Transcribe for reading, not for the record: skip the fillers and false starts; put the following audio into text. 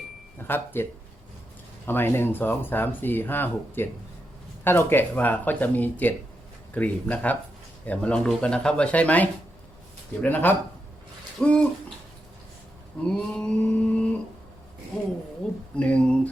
นะครับ7เอาใหม่1 2 3 4 5 6 7ถ้าเราแกะมาก็จะมี7กลีบนะครับเดี๋ยวมาลองดูกันนะครับว่าใช่ไหม เก็บเลยนะครับ 1